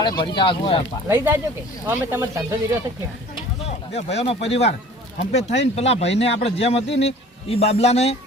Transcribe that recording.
ભરી જાવ. લઈ જાજો કે અમે તમને ધંધો દીધો છે. બે ભાઈઓનો પરિવાર હંપે થઈને પેલા ભાઈને આપણે જેમ હતી ને એ બાબલાને.